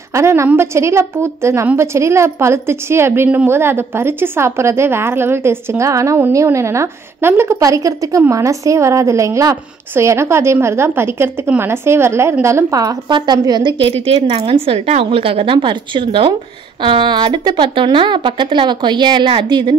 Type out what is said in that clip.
ஆனால் நம்ம செடியில் பூத்து நம்ம செடியில் பழுத்துச்சு அப்படின்னும் போது அதை பறித்து சாப்பிட்றதே வேறு லெவல் டேஸ்ட்டுங்க. ஆனால் ஒன்றே ஒன்று என்னென்னா, நம்மளுக்கு பறிக்கிறதுக்கு மனசே வராது இல்லைங்களா? ஸோ எனக்கும் அதே மாதிரி தான் பறிக்கிறதுக்கு மனசே வரல. இருந்தாலும் பாப்பா தம்பி வந்து கேட்டுகிட்டே இருந்தாங்கன்னு சொல்லிட்டு அவங்களுக்காக தான் பறிச்சிருந்தோம். அடுத்து பார்த்தோன்னா பக்கத்தில் அவள் கொய்யா எல்லாம் அது இதுன்னு.